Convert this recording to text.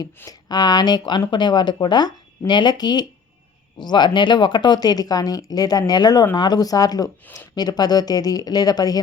అనుకునే వాళ్ళు కూడా నెల 1వ తేదీ కానీ లేదా నెలలో 4 సార్లు మీరు 10వ తేదీ లేదా 15.